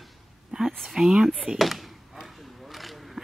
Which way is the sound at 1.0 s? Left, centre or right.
Right.